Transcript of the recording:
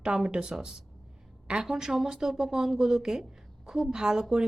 Tomato sauce. এখন সমস্ত উপকরণগুলোকে খুব ভালো করে